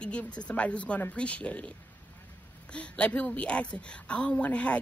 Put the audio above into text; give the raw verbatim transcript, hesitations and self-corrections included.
Give it to somebody who's gonna appreciate it. Like, people be asking, oh, I want a hat.